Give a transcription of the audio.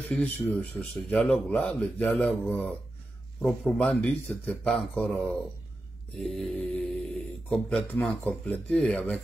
Fini sur ce dialogue-là. Le dialogue proprement dit, c'était pas encore complètement complété avec.